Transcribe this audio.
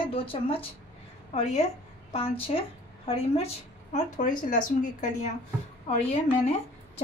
2 चम्मच, और ये 5-6 हरी मिर्च और थोड़ी सी लहसुन की कलियाँ, और ये मैंने।